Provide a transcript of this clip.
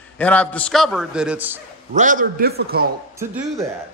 And I've discovered that it's rather difficult to do that.